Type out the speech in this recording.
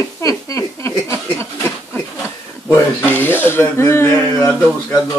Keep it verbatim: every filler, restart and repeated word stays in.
Pues sí, ando buscando.